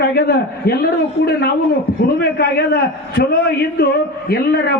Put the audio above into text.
ಆಗ್ಯದ, ಎಲ್ಲರೂ ಕೂಡ ನಾವು ಉಣಬೇಕಾಗ್ಯದ. ಚಲೋ ಇದ್ದು ಎಲ್ಲರ.